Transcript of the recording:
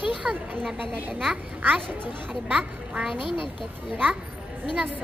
صحيح أن بلدنا عاشت الحرب وعانينا الكثير من.